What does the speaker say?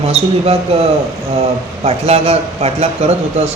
महसूल विभाग पाठलाग करत होता.